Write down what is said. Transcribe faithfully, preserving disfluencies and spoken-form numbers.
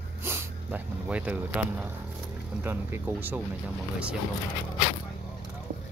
Đây mình quay từ trên bên trên cái củ su này cho mọi người xem luôn.